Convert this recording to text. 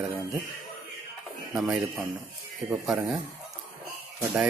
வந்து நம்ம இது பண்ணணும். இப்போ பாருங்கள், இப்போ.